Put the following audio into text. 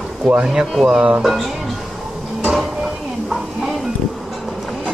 Kuahnya kuah.